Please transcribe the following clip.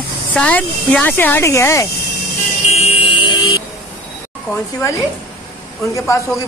शायद यहाँ से हट गया है। कौन सी वाली उनके पास होगी?